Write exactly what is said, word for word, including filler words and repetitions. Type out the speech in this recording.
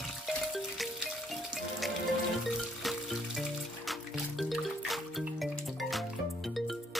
(no speech)